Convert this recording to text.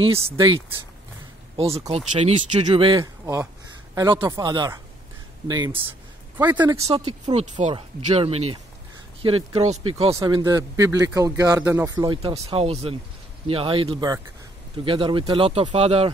Chinese date, also called Chinese jujube or a lot of other names. Quite an exotic fruit for Germany. Here it grows because I'm in the biblical garden of Leutershausen near Heidelberg, together with a lot of other